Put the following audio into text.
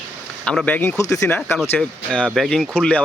আমরা ব্যাগিং খুলতেছি না, কারণ হচ্ছে ব্যাগিং খুললে।